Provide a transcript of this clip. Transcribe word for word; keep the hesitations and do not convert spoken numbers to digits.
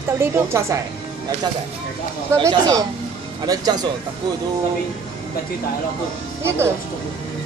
Tak boleh hidup. Cas eh? Ada cas eh? Sebab bateri eh? Ada cas oh, takut tu. Bateri tak ada. Ya ke?